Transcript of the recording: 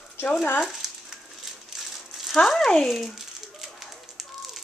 Jonah. Hi.